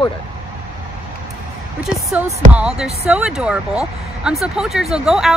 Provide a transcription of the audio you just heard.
Which is so small. They're so adorable. So poachers will go out.